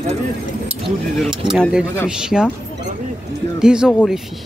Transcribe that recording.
Regardez le fuchsia. 10 euros les filles.